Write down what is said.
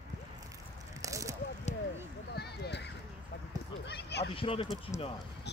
Adi, środek odcina.